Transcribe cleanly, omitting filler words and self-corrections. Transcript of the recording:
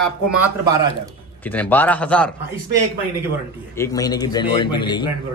आपको मात्र 12,000 रुपए। कितने? 12,000? हाँ, इसमें 1 महीने की वारंटी है। 1 महीने की ब्रांड वारंटी मिलेगी।